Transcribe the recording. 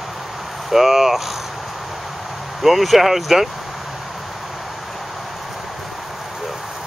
You want me to show you how it's done? No.